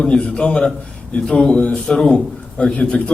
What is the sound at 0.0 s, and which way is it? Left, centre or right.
A man's voice, centre.